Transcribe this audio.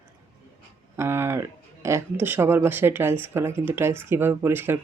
আর এখন তো সবার বাসায় টাইলস করা, কিন্তু টাইলস কীভাবে পরিষ্কার।